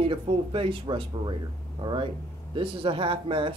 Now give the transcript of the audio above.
Need a full face respirator, all right? This is a half mask.